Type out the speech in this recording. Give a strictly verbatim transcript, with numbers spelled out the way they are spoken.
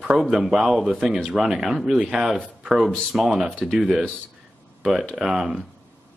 Probe them while the thing is running. I don't really have probes small enough to do this, but um,